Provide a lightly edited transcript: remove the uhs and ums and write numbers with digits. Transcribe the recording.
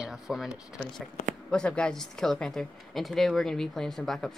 4 minutes, 20 seconds. What's up, guys? It's the Killer Panther, and today we're going to be playing some Black Ops.